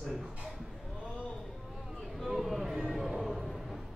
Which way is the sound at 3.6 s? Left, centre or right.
Centre.